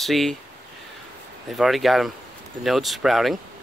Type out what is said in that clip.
See, they've already got them, the nodes sprouting.